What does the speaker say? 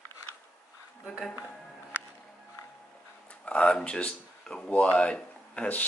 Look at that. I'm just, what? That's